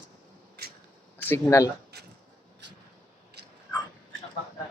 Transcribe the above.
Signal.